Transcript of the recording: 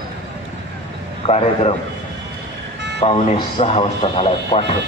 कार्यक्रम 5:45 वाजता झालाय. पाठक.